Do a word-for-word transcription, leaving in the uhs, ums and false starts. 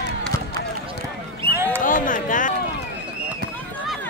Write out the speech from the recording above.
Oh my God.